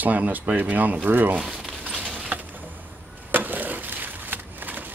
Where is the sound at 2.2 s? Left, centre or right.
Right.